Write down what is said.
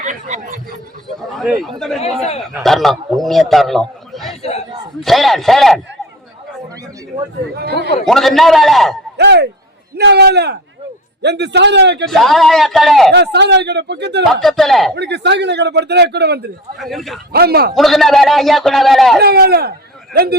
தரணும், உண்மையா தரணும். சைலன் சைலன். உனக்கு என்ன வேலை? ஏய், என்ன வேலை? எந்த சாராய கடை? சாராய கடை. ஏன் சாராய கடை பக்கத்துல. பக்கத்துல. உனக்கு சாகன கடை படுத்துற கூட வந்துரு. ஆமா. உனக்கு என்ன வேலை? ஐயாக்கு என்ன வேலை? என்ன வேலை? எந்த